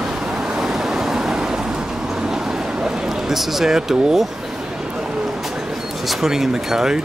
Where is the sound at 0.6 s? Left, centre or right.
Centre.